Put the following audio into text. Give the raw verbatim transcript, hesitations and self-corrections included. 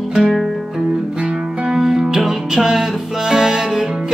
Don't try to fly to.